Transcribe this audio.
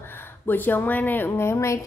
Buổi chiều ngày hôm nay.